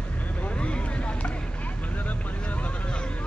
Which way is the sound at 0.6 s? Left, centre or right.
Left.